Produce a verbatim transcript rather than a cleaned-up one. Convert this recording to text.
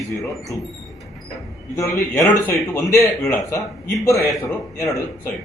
Zero two. ಇದರಲ್ಲಿ ಎರಡು site, ಒಂದೇ ವಿಳಾಸ, ಇಬ್ಬರ ಹೆಸರು, ಎರಡು ಸೈಟ್.